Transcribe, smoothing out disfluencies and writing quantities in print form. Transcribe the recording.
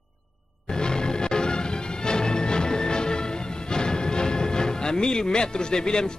A 1000 metros de Wilhelm.